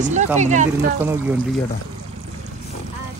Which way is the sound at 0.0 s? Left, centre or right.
Right.